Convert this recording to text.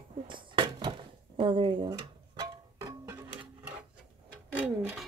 Oh, there you go.